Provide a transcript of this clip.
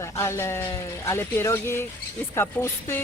Ale pierogi i z kapusty.